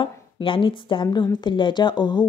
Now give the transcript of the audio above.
يعني تستعملوه من الثلاجة وهو.